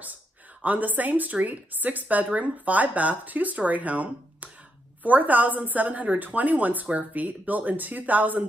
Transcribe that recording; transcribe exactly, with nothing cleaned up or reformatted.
On the same street, six bedroom, five bath, two-story home, four thousand seven hundred twenty-one square feet, built in two thousand.